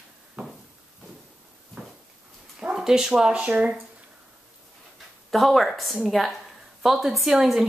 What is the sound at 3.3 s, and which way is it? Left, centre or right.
Speech, right.